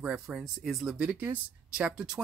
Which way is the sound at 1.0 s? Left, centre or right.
Centre.